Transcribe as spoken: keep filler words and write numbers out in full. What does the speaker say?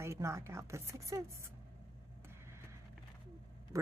Knock out the sixes.